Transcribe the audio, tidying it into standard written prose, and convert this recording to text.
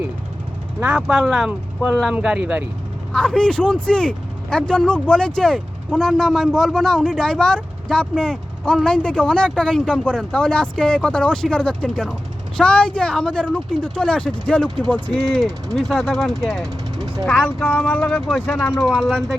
না পারলাম করলাম গাড়ি বাড়ি। আমি শুনছি একজন লোক বলেছে, ওনার নাম আমি বলবো না, উনি ড্রাইভার, যে আপনি অনলাইন থেকে অনেক টাকা ইনকাম করেন। তাহলে আজকে এই কথাটা অস্বীকার যাচ্ছেন কেন? সেই যে আমাদের লোক কিন্তু চলে এসেছে, যে লোকটি বলছে। কি মিশা তখন কে? কালকে আমার লগে কইছেন আমরা অনলাইন থেকে।